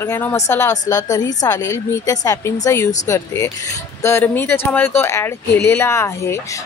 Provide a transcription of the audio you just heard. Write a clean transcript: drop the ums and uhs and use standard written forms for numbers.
ऑर्गॅनो मसाला असला तरीही चालेल, मी त्या सॅपिनचा यूज करते. तर मी त्याच्यामध्ये तो ॲड केलेला आहे.